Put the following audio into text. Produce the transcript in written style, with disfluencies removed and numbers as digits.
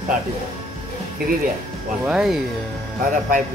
30. 3 riyal. One. Why? هذا 5.